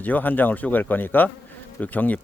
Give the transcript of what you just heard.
한 장을 쪼갤 거니까. 그리고 격리.